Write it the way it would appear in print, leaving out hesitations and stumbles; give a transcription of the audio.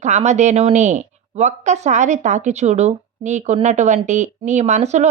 కామధేనువుని ఒక్కసారి తాకి చూడు. నీకున్నటువంటి నీ మనసులో.